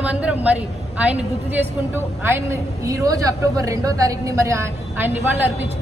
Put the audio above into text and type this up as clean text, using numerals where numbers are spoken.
అందరం మరి ఆయన్ని గుర్తు చేసుకుంటూ ఆయన్ని ఈ రోజు అక్టోబర్ 2వ తారీఖుని మరి ఆయన నివాళులు అర్పించుకుంటూ.